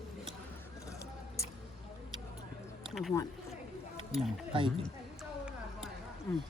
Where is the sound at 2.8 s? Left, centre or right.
Centre.